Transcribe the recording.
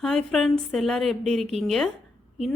Hi friends, எல்லோரும் எப்படி இருக்கீங்க?